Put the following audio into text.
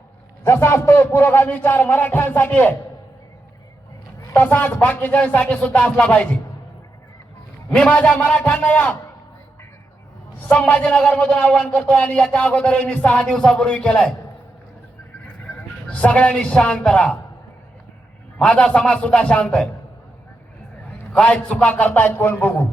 जसा असतो पुरोगामी विचार मराठ्यांसाठी आहे, तसाच बाकीच्यांसाठी सुद्धा असला पाहिजे. मी माझ्या मराठ्यांना या संभाजीनगर मधून आव्हान करतोय आणि याच्या अगोदर मी 6 दिवसापूर्वी केलाय, सगळ्यांनी शांत राहा. माझा समाज सुद्धा शांत आहे. काय चुका करतायत कोण बघू.